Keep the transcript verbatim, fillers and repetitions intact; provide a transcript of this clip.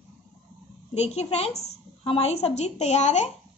देखिए फ्रेंड्स, हमारी सब्जी तैयार है।